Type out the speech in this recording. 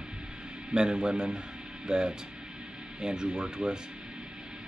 Men and women that Andrew worked with.